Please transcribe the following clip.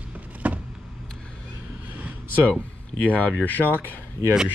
So you have your shock, you have your